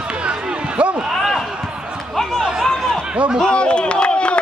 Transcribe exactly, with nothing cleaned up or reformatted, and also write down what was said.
Vamos! Vamos, vamos! Vamos, porra!